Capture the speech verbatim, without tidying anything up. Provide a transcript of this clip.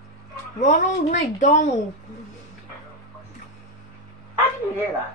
Ronald McDonald. How did you hear that?